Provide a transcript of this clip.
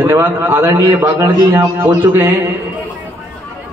धन्यवाद। आदरणीय बागड़ जी यहाँ पहुंच चुके हैं।